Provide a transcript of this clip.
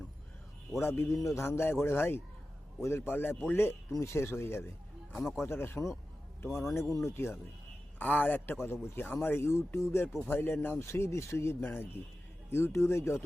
ওরা বিভিন্ন ধান্দায় ঘোরে ভাই, ওদের পাল্লায় পড়লে তুমি শেষ হয়ে যাবে। আমার কথাটা শোনো, তোমার অনেক উন্নতি হবে। আর একটা কথা বলছি, আমার ইউটিউবের প্রোফাইলের নাম শ্রী বিশ্বজিৎ ব্যানার্জি। ইউটিউবে যত